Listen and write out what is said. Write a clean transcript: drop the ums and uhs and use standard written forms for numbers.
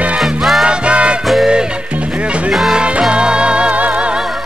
Yes, it is.